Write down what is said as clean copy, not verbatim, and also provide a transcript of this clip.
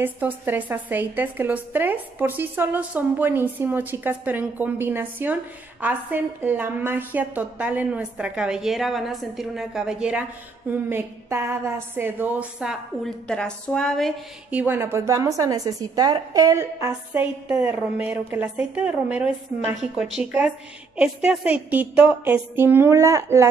Estos tres aceites, que los tres por sí solos son buenísimos, chicas, pero en combinación hacen la magia total en nuestra cabellera. Van a sentir una cabellera humectada, sedosa, ultra suave. Y bueno, pues vamos a necesitar el aceite de romero, que el aceite de romero es mágico, chicas. Este aceitito estimula la